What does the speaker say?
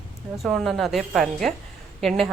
So ನಾನು ಅದೇ ಪ್ಯಾನ್ಗೆ ಎಣ್ಣೆ.